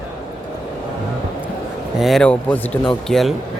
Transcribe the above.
നേരെ ഓപ്പോസിറ്റ് നോക്കിയാൽ.